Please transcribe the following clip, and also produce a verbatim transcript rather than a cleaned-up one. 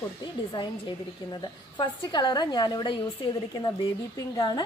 Kurti design ചെയ്തിരിക്കുന്നത്. First colour ഞാനിവിടെ use ചെയ്തിരിക്കുന്ന ബേബി പിങ്ക് ആണ്.